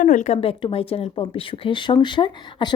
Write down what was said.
Welcome back to my channel Pompi সুখের সংসার। আশা